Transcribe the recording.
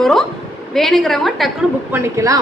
வரும். வேணுங்கிறவங்க டக்குன்னு புக் பண்ணிக்கலாம்.